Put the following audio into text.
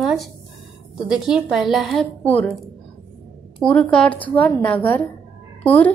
आज। तो देखिए, पहला है पुर। पुर का अर्थ हुआ नगर। पुर।